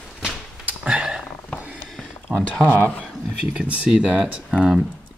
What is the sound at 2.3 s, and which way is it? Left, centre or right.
Speech, centre.